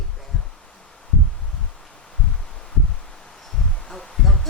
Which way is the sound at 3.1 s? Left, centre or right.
Centre.